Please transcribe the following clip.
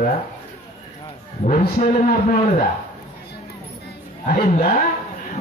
ఒరిస్సాలో అర్థం అవ్వలేదా? అయిందా?